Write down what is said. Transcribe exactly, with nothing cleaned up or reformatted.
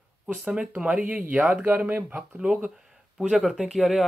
उस समय तुम्हारी ये यादगार में भक्त लोग पूजा करते हैं कि अरे।